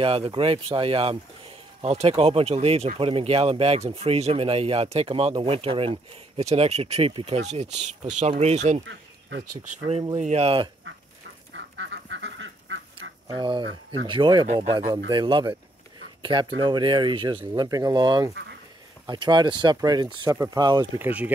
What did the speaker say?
The grapes, I'll take a whole bunch of leaves and put them in gallon bags and freeze them, and I take them out in the winter, and it's an extra treat because it's, for some reason, it's extremely enjoyable by them. They love it. Captain over there, he's just limping along. I try to separate into separate piles because you